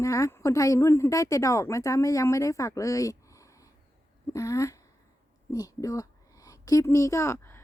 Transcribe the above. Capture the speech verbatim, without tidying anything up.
นะ คนไทยอยู่นู่นได้แต่ดอกนะจ๊ะไม่ยังไม่ได้ฝักเลย นะ นี่ดู คลิปนี้ก็